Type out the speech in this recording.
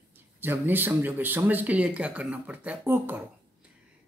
जब नहीं समझोगे, समझ के लिए क्या करना पड़ता है वो करो।